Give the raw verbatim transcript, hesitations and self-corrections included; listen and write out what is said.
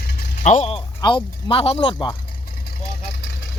เอาเอาเอามาพร้อมรถป่ะ บอครับ